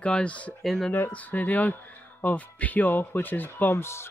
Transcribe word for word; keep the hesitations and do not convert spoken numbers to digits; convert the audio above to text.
Guys in the next video of Pure, which is Bombs.